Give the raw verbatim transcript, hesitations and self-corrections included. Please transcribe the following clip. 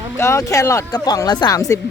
ก็แครอทกระป๋องละ สามสิบ